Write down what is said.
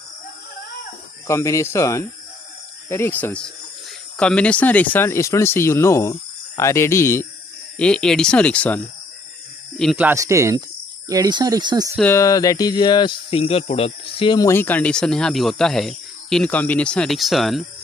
Combination reactions. Combination reaction, students, you know already a addition reaction in class 10th. Addition reactions, that is a single product. Same वही condition यहाँ भी होता है in combination reaction.